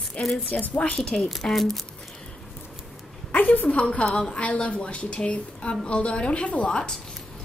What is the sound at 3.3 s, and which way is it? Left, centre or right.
Speech, left.